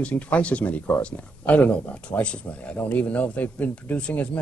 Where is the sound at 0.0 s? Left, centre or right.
Left.